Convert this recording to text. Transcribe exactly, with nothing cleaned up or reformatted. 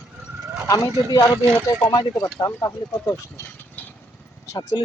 আমি যদি আরও দুই হাজার টাকা কমাই দিতে পারতাম তাহলে কত আসতো? সাতচল্লিশ।